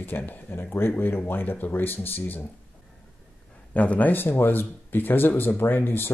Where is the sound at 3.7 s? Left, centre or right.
Left.